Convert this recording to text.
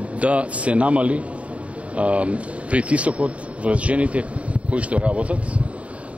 Да се намали притисокот врз жените кои што работат.